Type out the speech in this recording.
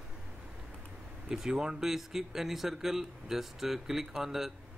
If you want to skip any circle, just click on the